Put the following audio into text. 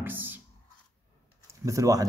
مثل واحد.